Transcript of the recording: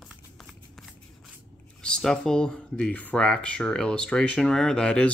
Stuffle, the Fracture illustration rare. That is